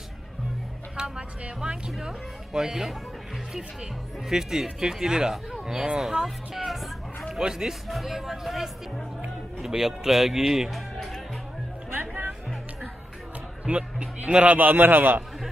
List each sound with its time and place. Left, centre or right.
0.9 s a sound: centre
2.0 s speech: centre
4.3 s speech: centre
13.7 s a man's voice: right